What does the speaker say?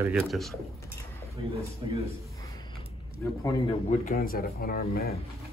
Gotta get this. Look at this, look at this. They're pointing their wood guns at an unarmed man.